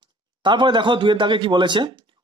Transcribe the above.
তারপরে দেখো দুইয়ের দাগে কি বলেছে,